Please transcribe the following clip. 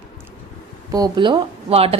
పోపులో వాటర్.